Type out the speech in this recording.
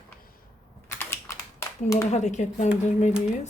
Bunları hareketlendirmeliyiz.